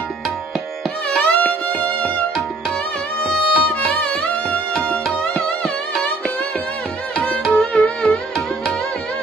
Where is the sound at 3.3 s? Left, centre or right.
Centre.